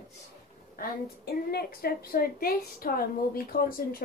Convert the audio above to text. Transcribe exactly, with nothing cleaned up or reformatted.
And in the next episode, this time we'll be concentrating.